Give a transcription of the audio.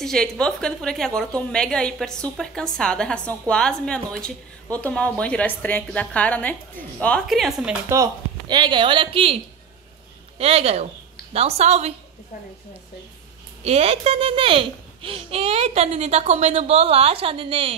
Jeito, vou ficando por aqui agora. Eu tô mega, hiper, super cansada. Já são quase meia-noite. Vou tomar um banho, tirar esse trem aqui da cara, né? Ó a criança, minha gente, ó. Ei, Gael, olha aqui. Ei, Gael, dá um salve. Eita, neném. Eita, neném, tá comendo bolacha, neném.